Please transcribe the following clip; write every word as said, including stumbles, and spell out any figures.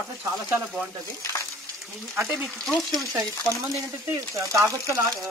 చాలా చాలా బాగుంటది. అంటే మీకు ప్రూఫ్ చూపిస్తాయి. కొంతమంది ఏంటంటే తాగొచ్చా.